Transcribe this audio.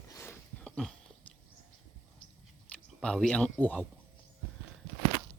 Pawi ang uhaw.